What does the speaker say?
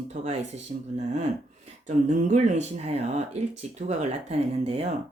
진토가 있으신 분은 좀 능글능신하여 일찍 두각을 나타내는데요.